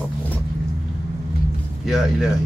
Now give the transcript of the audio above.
يا إلهي.